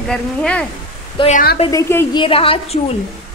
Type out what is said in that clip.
गर्मी है। तो यहाँ पे देखिए ये रहा चूल।